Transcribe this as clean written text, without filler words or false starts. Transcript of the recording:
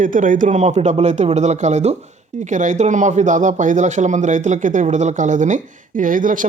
అయితే రైతు రుణమాఫీ డబ్బులు అయితే విడుదల కాలేదు. ఇక రైతు రుణమాఫీ దాదాపు 5 లక్షల మంది రైతులకైతే విడుదల కాలేదని, ఈ 5 లక్షల